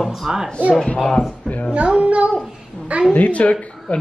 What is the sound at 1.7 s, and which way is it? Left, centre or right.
Child singing, right.